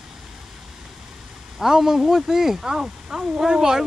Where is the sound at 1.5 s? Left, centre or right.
Centre.